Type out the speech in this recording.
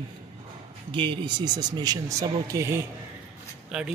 Gear, AC, suspension सब okay है गाड़ी।